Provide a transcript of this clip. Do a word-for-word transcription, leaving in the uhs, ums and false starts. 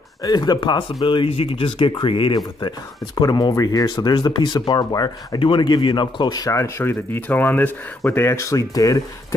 The possibilities, you can just get creative with it. Let's put them over here. So there's the piece of barbed wire. I do want to give you an up-close shot and show you the detail on this, what they actually did to